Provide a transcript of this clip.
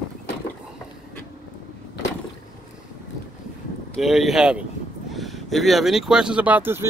There you have it. If you have any questions about this